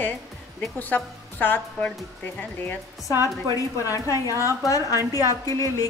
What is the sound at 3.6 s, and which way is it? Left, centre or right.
A woman's voice, left.